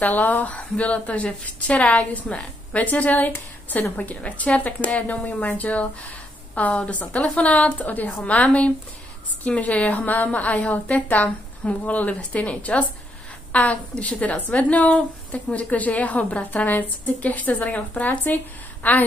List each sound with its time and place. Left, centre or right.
0.0 s a woman's voice: left